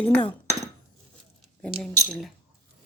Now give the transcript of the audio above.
Elini al. Benim elim kirli.